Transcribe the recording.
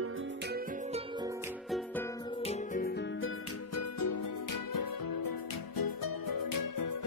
(no speech)